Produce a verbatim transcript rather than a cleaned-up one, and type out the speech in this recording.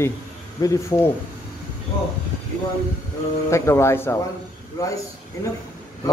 Beautiful. Oh, you want uh, Take the rice out. One rice enough?